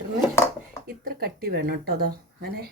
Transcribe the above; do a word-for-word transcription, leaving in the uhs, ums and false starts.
ഇത്ര കട്ടി വേണം കേട്ടോ. അതാ അങ്ങനെ.